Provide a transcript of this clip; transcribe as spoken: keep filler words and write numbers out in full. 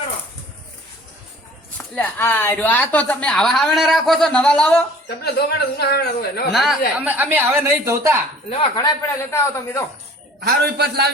એટલે આ રહ્યો, આ તો તમે આવા હાવેણા રાખો છો, નવા લાવો. તમને ધોવાના જૂના હાવેણા ધોવે, નવા ભાગી જાય. ના, અમે અમે હવે નહીં ધોતા. નવા ઘણા પડ્યા, લેતા આવો તમે તો. હારું, ઈ પછ લાવી.